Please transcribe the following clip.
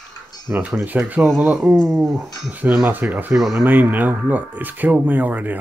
And that's when it takes over. Look, ooh, the cinematic. I see what they mean now. Look, it's killed me already.